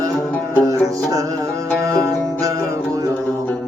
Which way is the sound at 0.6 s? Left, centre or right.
Right.